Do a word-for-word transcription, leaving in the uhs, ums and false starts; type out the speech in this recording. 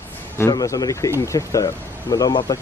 Känner mig som en riktig inkräktare. Men de